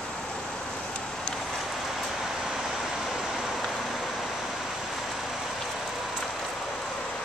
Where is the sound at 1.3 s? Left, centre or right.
Centre.